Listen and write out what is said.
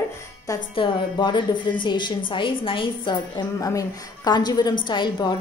That's the border differentiation size. Nice, I mean, Kanjivaram style border.